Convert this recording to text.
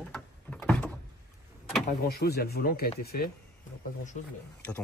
Pas grand chose, il y a le volant qui a été fait. Pas grand chose, mais.